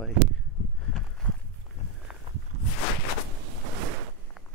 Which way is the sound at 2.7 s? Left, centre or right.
Left.